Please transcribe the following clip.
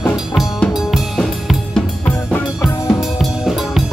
(no speech)